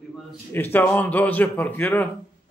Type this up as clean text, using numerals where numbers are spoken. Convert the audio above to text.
I šta on dođe, parkira?